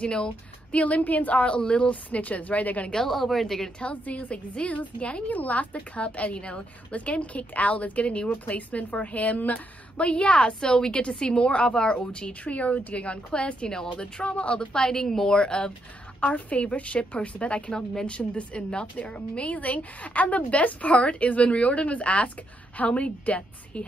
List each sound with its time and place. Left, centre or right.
0.0 s a woman's voice: left
1.9 s a woman's voice: left
3.1 s a woman's voice: centre
3.8 s a woman's voice: left
16.2 s a woman's voice: left